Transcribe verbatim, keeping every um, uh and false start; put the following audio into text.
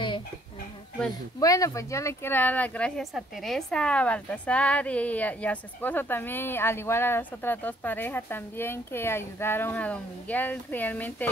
Bueno. Bueno, pues yo le quiero dar las gracias a Teresa, a Baltasar y a, y a su esposo también, al igual a las otras dos parejas también que ayudaron a don Miguel. Realmente.